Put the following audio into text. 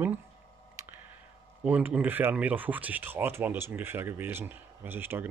Und ungefähr 1,50 Meter Draht waren das ungefähr gewesen, was ich da genommen.